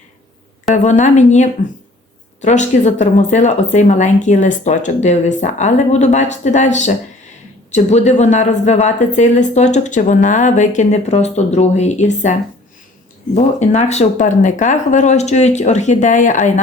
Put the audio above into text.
Вона мені трошки затормозила оцей маленький листочок, дивлюся, але буду бачити далі, чи буде вона розвивати цей листочок, чи вона викине просто другий і все. Бо інакше в парниках вирощують орхідеї, а інакше.